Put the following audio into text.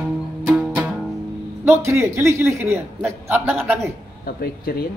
ដូចគ្នាចលិះចលិះគ្នាអត់ដឹងអត់ដឹងទេ ដល់ពេលច្រៀង។